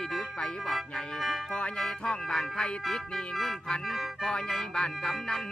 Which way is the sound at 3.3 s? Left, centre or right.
Centre.